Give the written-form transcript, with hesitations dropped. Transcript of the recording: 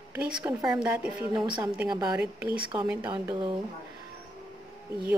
Please confirm that if you know something about it. Please comment down below.